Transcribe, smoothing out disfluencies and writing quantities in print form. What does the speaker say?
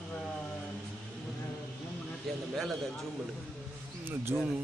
ஏன் அந்த மேலே தான் ஜூம் பண்ணுங்க. ஜூம்.